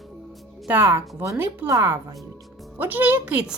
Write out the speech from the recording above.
Так, вони плавають. Отже, який це